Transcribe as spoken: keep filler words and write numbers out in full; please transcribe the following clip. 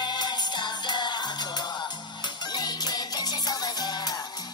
Stop the hardcore. Naked bitches over there.